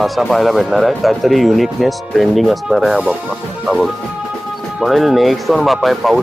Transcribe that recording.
असा पाहायला भेटणार आहे. काहीतरी युनिकनेस, ट्रेंडिंग असणार आहे हा बाप्पा. हा बघा, म्हणून नेक्स्ट वन बाप्पा आहे, पाहू.